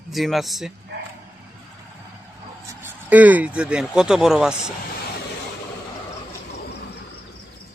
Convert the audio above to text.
জিমাচ্ছে। এই যে দেন কত বড় বাচ্চা।